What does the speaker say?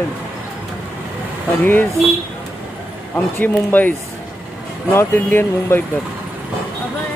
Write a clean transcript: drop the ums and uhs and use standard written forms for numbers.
And he is Amchi Mumbai's North Indian Mumbaikar.